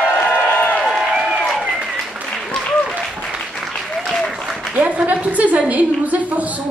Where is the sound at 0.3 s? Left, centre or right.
Left.